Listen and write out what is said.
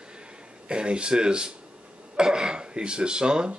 And he says, son,